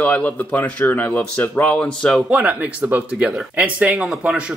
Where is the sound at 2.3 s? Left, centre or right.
Centre.